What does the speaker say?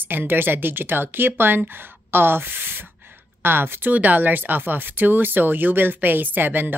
And there's a digital coupon of $2 off of 2, so you will pay $7.